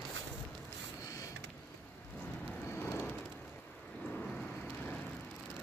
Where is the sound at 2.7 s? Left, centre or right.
Left.